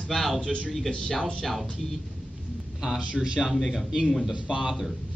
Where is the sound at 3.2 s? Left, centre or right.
Centre.